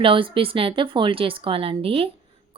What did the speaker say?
Blouse పీస్ని అయితే fold చేసుకోవాలండి.